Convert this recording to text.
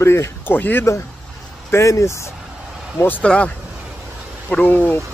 Corrida, tênis, mostrar pro